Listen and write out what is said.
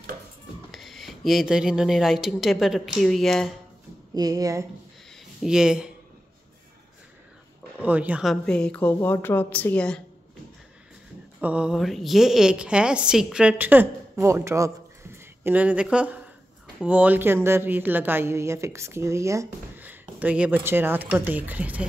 ये इधर इन्होंने राइटिंग टेबल रखी हुई है, ये है ये, और यहाँ पे एक और वार्डरोब सी है, और ये एक है सीक्रेट वार्डरोब। इन्होंने देखो वॉल के अंदर ये लगाई हुई है, फिक्स की हुई है, तो ये बच्चे रात को देख रहे थे।